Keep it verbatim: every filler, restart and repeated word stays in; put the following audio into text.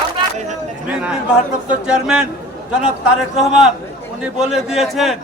বিএনপির ভারপ্রাপ্ত চেয়ারম্যান জনাব তারেক রহমান উনি বলে দিয়েছেন।